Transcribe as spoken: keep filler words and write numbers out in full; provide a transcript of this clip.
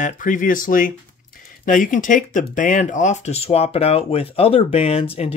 Previously. Now you can take the band off to swap it out with other bands and to